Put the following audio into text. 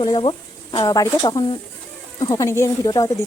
চলে যাবো বাড়িতে, তখন ওখানে গিয়ে আমি ভিডিওটা হয়তো।